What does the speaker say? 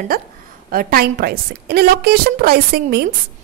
Under time pricing. ഇനി location pricing means